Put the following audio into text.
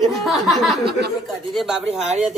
એક હતી તે બાપડી હારી હતી.